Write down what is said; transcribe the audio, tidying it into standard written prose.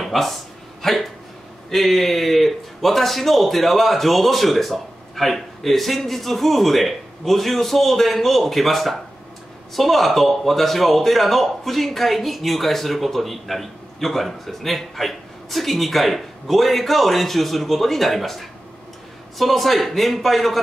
ます。はい。私のお寺は浄土宗ですと。はい。先日夫婦で五重相伝を受けました。その後、私はお寺の婦人会に入会することになり、よくありますですね。はい。月2回、護衛歌を練習することになりました。その際、年配の方